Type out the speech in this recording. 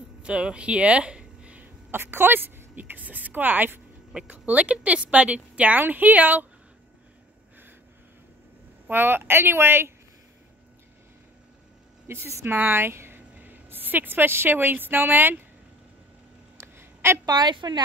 So here, of course, you can subscribe by clicking this button down here. Well, anyway, this is my 6-foot shivering snowman. And bye for now.